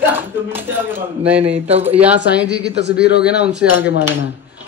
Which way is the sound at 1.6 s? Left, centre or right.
Right.